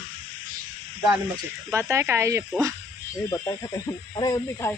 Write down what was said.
దానిమ్మ చెట్టు. బత్తాయి కాయ చెప్పు. ఏ బత్తాయి కాయ? అరే ఉంది కాయ.